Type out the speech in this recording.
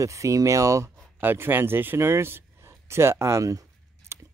Female transitioners to